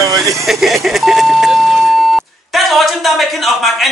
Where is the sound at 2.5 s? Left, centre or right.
Centre.